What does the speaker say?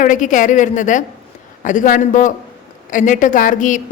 അവിടേക്ക് കയറി വരുന്നത്. അത് കാണുമ്പോൾ എന്നിട്ട് ഗാർഗി